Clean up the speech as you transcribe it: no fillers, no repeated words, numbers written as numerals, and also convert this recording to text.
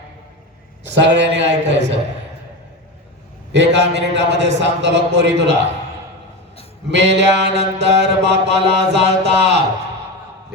सगळ्यांनी ऐकायचं. एका मिनिटामध्ये सांगतो बघ पोरी तुला. मेल्यानंतर बापाला जाळतात.